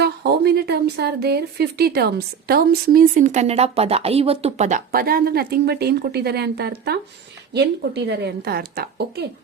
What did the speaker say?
How many terms are there? 50 terms. Terms means in Kannada ಪದ, 50 ಪದ. ಪದ ಅಂದ್ರೆ ನಥಿಂಗ್ ಬಟ್ ಏನ್ ಕೊಟ್ಟಿದ್ದಾರೆ ಅಂತ ಅರ್ಥ? ಎನ್ ಕೊಟ್ಟಿದ್ದಾರೆ ಅಂತ ಅರ್ಥ. ಓಕೆ.